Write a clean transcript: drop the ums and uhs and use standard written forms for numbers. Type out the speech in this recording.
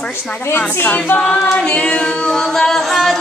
First night of Hanukkah.